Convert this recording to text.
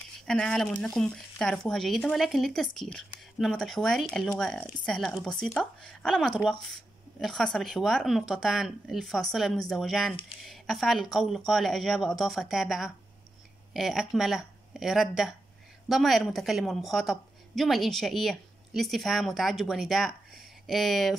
أنا أعلم أنكم تعرفوها جيدا، ولكن للتذكير. النمط الحواري، اللغة السهلة البسيطة، علامات الوقف الخاصة بالحوار، النقطتان، الفاصلة، المزدوجان، أفعال القول، قال، أجاب، أضاف، تابع، أكمل، رد، ضمائر المتكلم والمخاطب، جمل إنشائية، الاستفهام وتعجب ونداء.